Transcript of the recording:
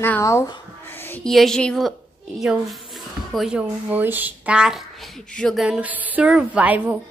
Canal. E hoje eu vou estar jogando Survival.